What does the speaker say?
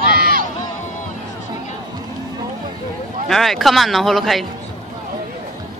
All right, come on now, Holokai.